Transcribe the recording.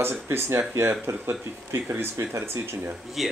У вас в піснях є приклад пікардійської терції чи ні? Є.